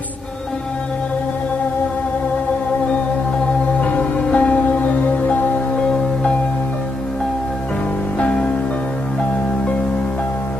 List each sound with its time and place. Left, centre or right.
3.8 s music: left
8.2 s music: left